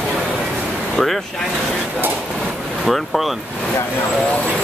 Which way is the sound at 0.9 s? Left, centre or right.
Centre.